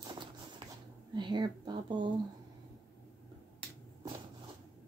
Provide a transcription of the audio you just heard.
I hear a bubble.